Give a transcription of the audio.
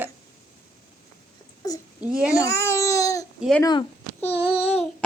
ಏನು ಏನು?